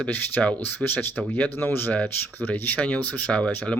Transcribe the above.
Byś chciał usłyszeć tą jedną rzecz, której dzisiaj nie usłyszałeś, ale